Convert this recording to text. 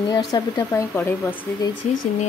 ଚିନି ଆରିସା ପିଠା ପାଇଁ କଢ଼େଇ ବସେଇ ଦେଇଛି। ଚିନି।